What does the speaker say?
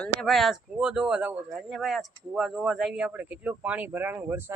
હાલને ભાઈ, આજ કૂવો જોવા જવો છે. હાલને ભાઈ, આજ કૂવા જોવા જાવી આપણે. કેટલું પાણી ભરાણું વરસાદ.